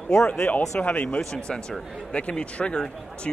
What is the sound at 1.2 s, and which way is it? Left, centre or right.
Speech, centre.